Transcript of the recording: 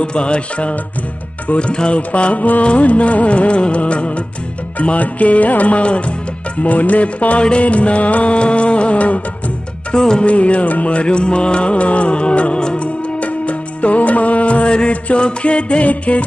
ভালোবাসা কোথাও পাবো না, মাকে আমার মনে পড়ে না, তুমি আমার মা। তোমার চোখে দেখে।